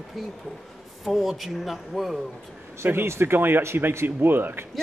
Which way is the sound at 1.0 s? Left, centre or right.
Centre.